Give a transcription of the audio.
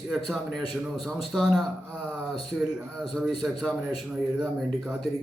എക്സാമിനേഷനോ സംസ്ഥാന civil service എക്സാമിനേഷനോ എഴുതാൻ വേണ്ടി.